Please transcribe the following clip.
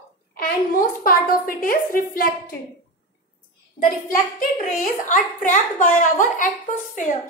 and most part of it is reflected. The reflected rays are trapped by our atmosphere.